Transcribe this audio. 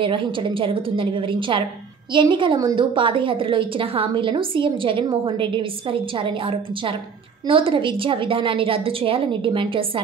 నిర్వహించడం జరుగుతుందని వివరించారు. ఎన్నికల ముందు పాదయాత్రలో ఇచ్చిన హామీలను సీఎం జగన్మోహన్ రెడ్డి విస్మరించారని ఆరోపించారు. నూతన విద్యా విధానాన్ని రద్దు చేయాలని డిమాండ్ చేశారు.